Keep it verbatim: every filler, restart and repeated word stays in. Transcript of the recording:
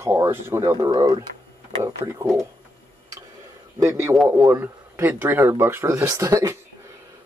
Car as he's going down the road. Uh, pretty cool. Made me want one. Paid three hundred bucks for this thing.